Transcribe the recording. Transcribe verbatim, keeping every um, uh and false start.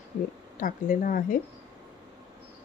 टाकलेला आहे.